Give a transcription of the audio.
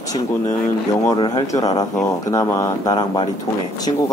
친구는 영어를 할 줄 알아서 그나마 나랑 말이 통해. 친구가.